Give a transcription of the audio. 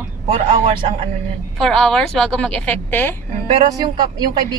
4 hours ang ano niyan. 4 hours bago mag-effect eh. Pero yung kaibigan